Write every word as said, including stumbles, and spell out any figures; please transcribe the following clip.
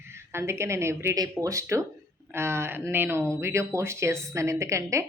అందుకే నేను everyday post నేను వీడియో పోస్ట్ చేస్తున్నాను. ఎందుకంటే.